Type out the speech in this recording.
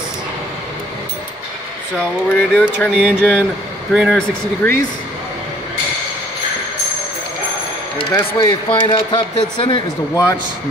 So what we're gonna do is turn the engine 360 degrees. The best way to find out top dead center is to watch